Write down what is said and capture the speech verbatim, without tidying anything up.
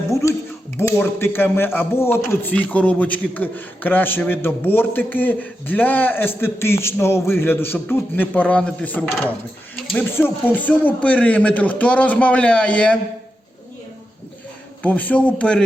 Будуть бортиками, або от у цій коробочці к- краще видно бортики для естетичного вигляду, щоб тут не поранитись руками. Ми всьо, по всьому периметру, хто розмовляє? По всьому периметру.